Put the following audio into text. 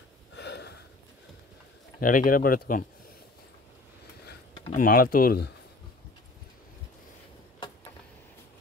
கிடைக்கிறப்ப எடுத்துக்கணும். மழை தூருது.